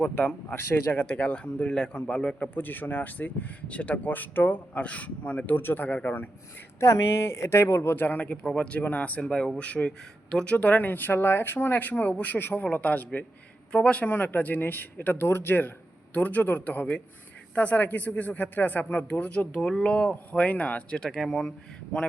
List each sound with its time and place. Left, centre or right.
0.0 s speech: left
1.0 s a man's voice: left
2.6 s speech: left
6.7 s speech: left
13.7 s speech: centre
21.0 s speech: centre